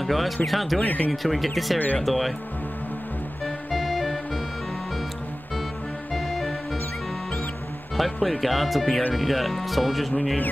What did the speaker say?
Guys. We can't do anything until we get this area out the way. Hopefully the guards will be over here. Soldiers we need.